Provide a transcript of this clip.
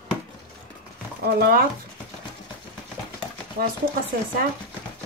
Oo labaad waa isku qasaysaa.